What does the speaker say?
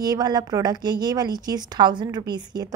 ये वाला प्रोडक्ट या ये वाली चीज़ 1000 रुपीज़ की है। तो।